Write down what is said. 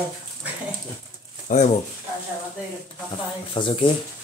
Oi, amor. A geladeira, papai. Vai fazer o quê?